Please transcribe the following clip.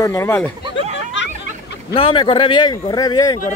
Normales. No, me corre bien, corre bien, corre.